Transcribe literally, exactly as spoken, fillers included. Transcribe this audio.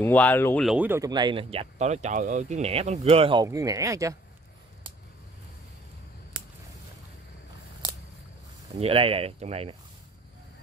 Qua lủi lủi đâu trong đây nè, dạch tao nói trời ơi cái nẻ nó ghê hồn cái nẻ chứ. Như ở đây này, trong đây nè.